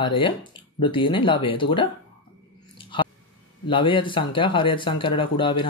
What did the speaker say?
හරය, උඩ තියෙන ලවය. එතකොට ලවයේ ඇති සංඛ්‍යාව හරයේ ඇති සංඛ්‍යාවට වඩා කුඩා වෙන.